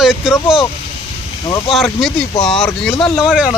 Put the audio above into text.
എത്രപ്പോ നമ്മുടെ പാർക്കിംഗ് എത്തി. പാർക്കിങ്ങിൽ നല്ല മഴയാണ്.